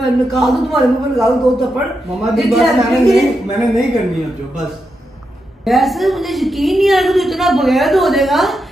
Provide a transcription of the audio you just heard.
निकाल दो तुम्हारे मुंह पे, लगा दो दो थप्पड़। मम्मा जी बस मैंने नहीं करनी अब जो बस। वैसे मुझे यकीन नहीं आ रहा कि तू इतना बगैर हो जाएगा।